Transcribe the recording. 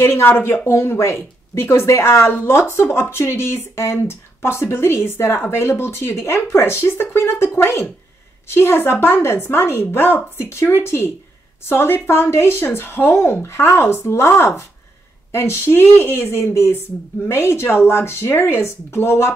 Getting out of your own way, because there are lots of opportunities and possibilities that are available to you. The Empress, she's the queen of the queen. She has abundance, money, wealth, security, solid foundations, home, house, love. And she is in this major luxurious glow up.